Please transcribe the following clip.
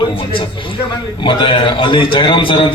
2 months. ಮತ್ತೆ ಅಲ್ಲಿ Jayaram sir ಅಂತ.